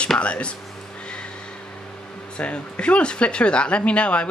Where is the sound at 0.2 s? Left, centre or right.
Left.